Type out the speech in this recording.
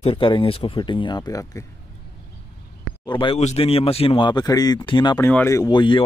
फिर करेंगे इसको फिटिंग यहाँ पे आके। और भाई उस दिन ये मशीन वहाँ पे खड़ी थी ना अपनी वाली, वो ये।